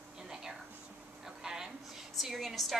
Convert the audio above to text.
in the air. Okay? So you're going to start.